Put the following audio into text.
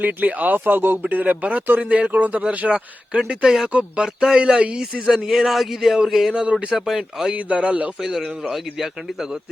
Completely of ಆಗಿ ಹೋಗ್ಬಿಟ್ಟಿದ್ದಾರೆ. ಭರತ್ ಅವರಿಂದ ಹೇಳ್ಕೊಡುವಂತ ಪ್ರದರ್ಶನ ಖಂಡಿತ ಯಾಕೋ ಬರ್ತಾ ಇಲ್ಲ ಈ ಸೀಸನ್. ಏನಾಗಿದೆ ಅವ್ರಿಗೆ? ಏನಾದ್ರು ಡಿಸಪಾಯಿಂಟ್ ಆಗಿದ್ದಾರಾ? ಲವ್ ಫೇಲ್ಯೂರ್ ಏನಾದ್ರು ಆಗಿದ್ಯಾ? ಖಂಡಿತ ಗೊತ್ತಿಲ್ಲ.